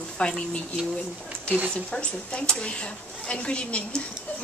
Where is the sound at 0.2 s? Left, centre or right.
Left.